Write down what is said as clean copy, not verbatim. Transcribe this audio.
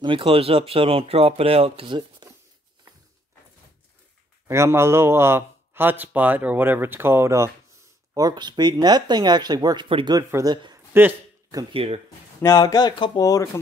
Let me close up so I don't drop it out, because I got my little hotspot or whatever it's called, Oracle Speed, and that thing actually works pretty good for this computer. Now, I got a couple older